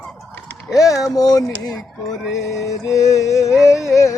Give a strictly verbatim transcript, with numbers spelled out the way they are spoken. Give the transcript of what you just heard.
এমনই করে রে।